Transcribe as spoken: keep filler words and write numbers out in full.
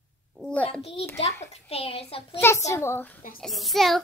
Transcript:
Lucky Duck Fair. So please Festival. Go. Festival. So.